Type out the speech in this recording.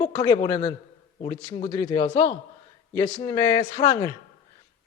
행복하게 보내는 우리 친구들이 되어서 예수님의 사랑을